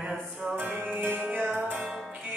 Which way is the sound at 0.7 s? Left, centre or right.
Right.